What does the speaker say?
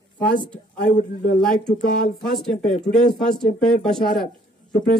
First, I would like to call first umpire, today's first umpire Basharat, to present.